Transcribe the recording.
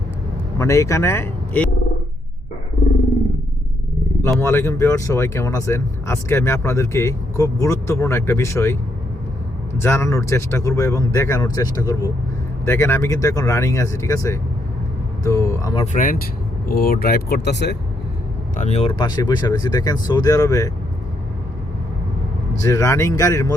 মানে এখানে এই। আসসালামু আলাইকুম ভিউয়ার্স, সবাই কেমন আছেন? আজকে আমি আপনাদেরকে খুব গুরুত্বপূর্ণ একটা বিষয় জানানোর চেষ্টা করব এবং দেখানোর চেষ্টা করব। দেখেন, আমি কিন্তু এখন রানিং আছি, ঠিক আছে? তো আমার ফ্রেন্ড ও ড্রাইভ করতেছে, তো আমি ওর পাশে বসে রয়েছি। দেখেন, সৌদি আরবে যে রানিং গাড়ির মধ্যে।